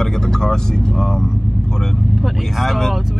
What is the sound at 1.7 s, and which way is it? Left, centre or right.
Vehicle, centre.